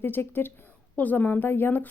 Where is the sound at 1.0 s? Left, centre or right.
Left.